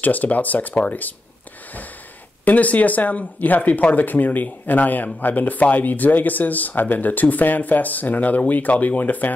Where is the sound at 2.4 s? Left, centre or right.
Left.